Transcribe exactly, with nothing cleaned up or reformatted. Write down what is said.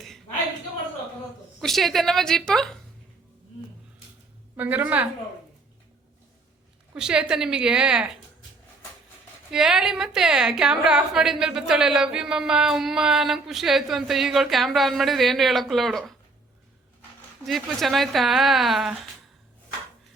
ಖುಷಿ ಆಯ್ತಾ ನಮ್ಮ ಜೀಪು? ಬಂಗಾರಮ್ಮ, ಖುಷಿ ಆಯ್ತಾ ನಿಮಗೆ? ಹೇಳಿ ಮತ್ತೆ. ಕ್ಯಾಮ್ರಾ ಆಫ್ ಮಾಡಿದ್ಮೇಲೆ ಬರ್ತಾಳೆ, ಲವ್ you ಮಮ್ಮ, ಉಮ್ಮ, ನಂಗೆ ಖುಷಿ ಆಯ್ತು ಅಂತ. ಈಗ ಅವಳು ಕ್ಯಾಮ್ರಾ ಆನ್ ಮಾಡಿದ್ರೆ ಏನು ಹೇಳಕ್ಕಲ್ಲ ಅವಳು. ಜೀಪು ಚೆನ್ನಾಯ್ತಾ?